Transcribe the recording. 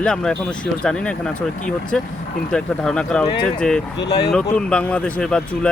আমরা এখনো শিওর জানি না এখানে আসলে কি হচ্ছে, কিন্তু একটা ধারণা করা হচ্ছে যে নতুন বাংলাদেশের বা